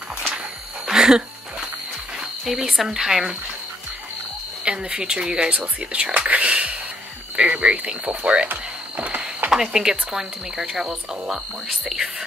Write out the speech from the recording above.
Maybe sometime in the future you guys will see the truck. I'm very, very thankful for it. And I think it's going to make our travels a lot more safe.